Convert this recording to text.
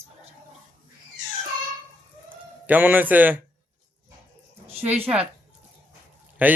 কেমন হয়েছে? সেই স্বাদ।